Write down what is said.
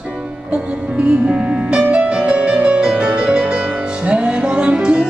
ברבים שלא למדו.